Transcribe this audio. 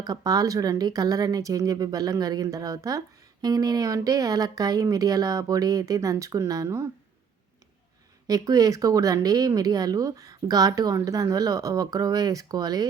పాలు చూడండి కలర్ అనేది చేంజ్ అయిపోయి బెల్లం కరిగిన తర్వాత ఇంక నేనేమంటే ఏలక్కాయ మిరియాల పొడి అయితే దంచుకున్నాను. ఎక్కువ వేసుకోకూడదండి మిరియాలు, ఘాటుగా ఉంటుంది, అందువల్ల ఒక్కరవే వేసుకోవాలి.